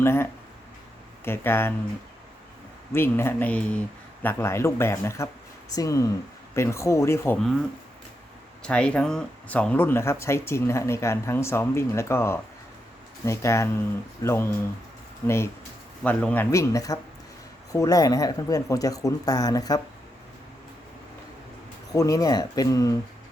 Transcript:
นะฮะ แก่การ วิ่งนะฮะในหลากหลายรูปแบบนะครับ ซึ่งเป็นคู่ที่ผม ใช้ทั้ง 2 รุ่นนะครับ ใช้จริงนะฮะในการทั้งซ้อมวิ่งแล้วก็ ในการลง ใน วันลงงานวิ่งนะครับ คู่แรกนะฮะเพื่อนๆคงจะคุ้นตานะครับ คู่นี้เนี่ยเป็น